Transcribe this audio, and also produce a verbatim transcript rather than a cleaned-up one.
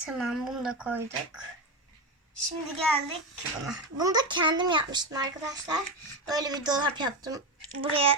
Tamam, bunu da koyduk. Şimdi geldik buna. Bunu da kendim yapmıştım arkadaşlar. Böyle bir dolap yaptım. Buraya.